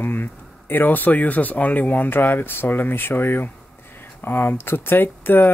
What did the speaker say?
It also uses only one drive, so let me show you. To take the